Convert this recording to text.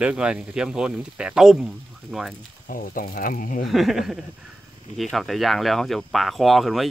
เลิกหน่อยนี่ กระเทียมโทนนี่มันจะแตกตุ้มหน่อยนี่ โอ้ ต้องหามุม โอเคครับ แต่ย่างแล้วเขาจะเอาปลาค่อขึ้นมา